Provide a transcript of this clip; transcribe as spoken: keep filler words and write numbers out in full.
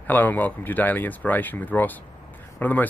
Hello and welcome to Daily Inspiration with Ross. One of the most